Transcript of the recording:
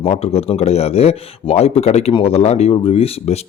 மாற்று கருத்தும் கிடையாது. வாய்ப்பு கிடைக்கும் போதெல்லாம் Dewald Brevis best.